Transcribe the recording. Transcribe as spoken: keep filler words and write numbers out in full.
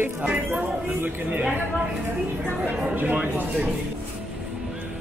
Look in here. Do you mind just taking?